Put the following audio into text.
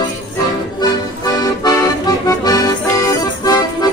(no speech)